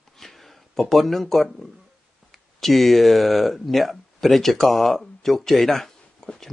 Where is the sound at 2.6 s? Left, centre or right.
Centre.